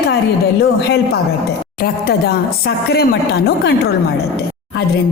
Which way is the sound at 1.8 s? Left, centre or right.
Left.